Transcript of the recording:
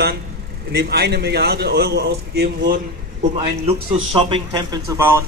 In dem 1 Milliarde Euro ausgegeben wurden, um einen Luxus-Shopping-Tempel zu bauen.